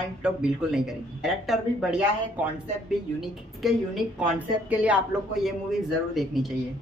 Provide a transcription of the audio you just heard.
तो बिल्कुल नहीं करेगी। डायरेक्टर भी बढ़िया है, कॉन्सेप्ट भी यूनिक है। इसके यूनिक कॉन्सेप्ट के लिए आप लोग को ये मूवी जरूर देखनी चाहिए।